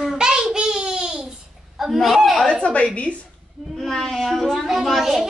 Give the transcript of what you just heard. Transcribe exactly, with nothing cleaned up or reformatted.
Babies! No, ale co babies? Mają.